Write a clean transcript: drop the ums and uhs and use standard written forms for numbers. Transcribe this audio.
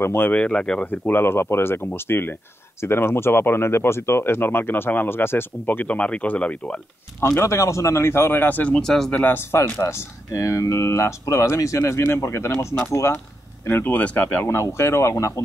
remueve, la que recircula los vapores de combustible. Si tenemos mucho vapor en el depósito, es normal que nos salgan los gases un poquito más ricos de lo habitual. Aunque no tengamos un analizador de gases, muchas de las faltas en las pruebas de emisiones vienen porque tenemos una fuga en el tubo de escape, algún agujero, alguna junta.